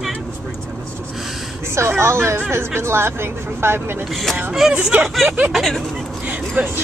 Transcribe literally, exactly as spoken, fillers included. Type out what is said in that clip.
So Olive has been laughing for five minutes now. Just kidding. But